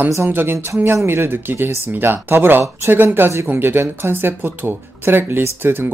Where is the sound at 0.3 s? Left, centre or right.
Right.